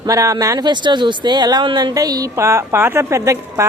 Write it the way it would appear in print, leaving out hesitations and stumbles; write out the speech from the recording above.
మరి ఆ మేనిఫెస్టో చూస్తే ఎలా ఉందంటే ఈ పాత పెద్ద.